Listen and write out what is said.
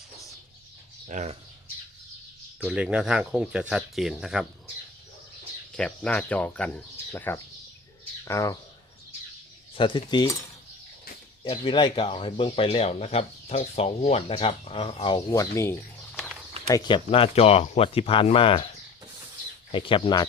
ตัวเลขแนวทางคงจะชัดเจนนะครับ แคปหน้าจอกันนะครับ เอา สถิติ แอดวิไลก็เอาให้เบิ้งไปแล้วนะครับ ทั้งสองงวดนะครับ เอางวดนี้ ให้แคปหน้าจองวดที่ผ่านมา ให้แคปหน้า